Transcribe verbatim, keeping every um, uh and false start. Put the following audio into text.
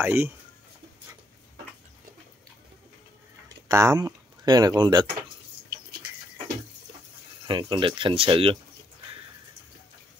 Bảy, tám, cái này là con đực, con đực hình sự luôn.